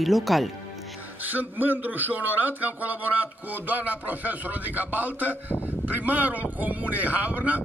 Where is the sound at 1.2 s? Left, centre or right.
Right.